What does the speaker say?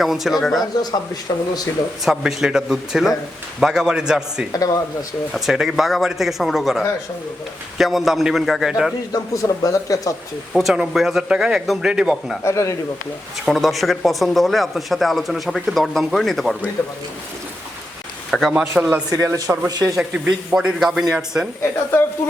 কেমন ছিল কাকা? 26টা মতো ছিল। 26 লিটার দুধ ছিল। হ্যাঁ। বাঘাবাড়ি জার্সি। এটা বাঘাবাড়ি জার্সি। আচ্ছা, এটা কি বাঘাবাড়ি থেকে সংগ্রহ করা? হ্যাঁ, সংগ্রহ করা। কেমন দাম নেবেন কাকা এটার? ফিস দাম 95,000 টাকা চাচ্ছি। 95,000 টাকায় একদম রেডি বকনা। এটা রেডি বকনা। কোনো দর্শকের পছন্দ হলে আপনার সাথে আলোচনা সাপেক্ষে দরদাম করে নিতে পারবে। নিতে পারবে। কাকা মাশাআল্লাহ, সিরিয়ালের সর্বশেষ একটি বিগ বডির গাভী নিয়ে আসছেন। এটা তো।